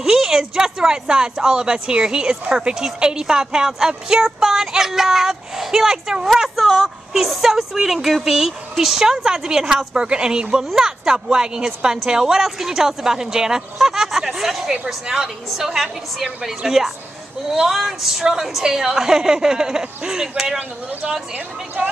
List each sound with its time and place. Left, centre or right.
0.0 s a woman's voice: centre
21.8 s speech: right